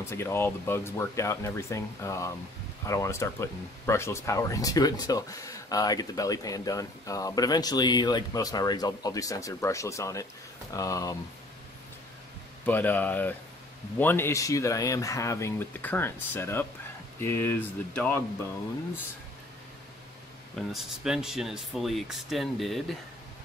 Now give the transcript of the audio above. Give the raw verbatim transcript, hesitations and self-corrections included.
Once I get all the bugs worked out and everything, um, I don't want to start putting brushless power into it until uh, I get the belly pan done. Uh, but eventually, like most of my rigs, I'll, I'll do sensor brushless on it. Um, but uh, one issue that I am having with the current setup is the dog bones. When the suspension is fully extended,